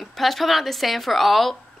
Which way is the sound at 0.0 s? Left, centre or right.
Centre.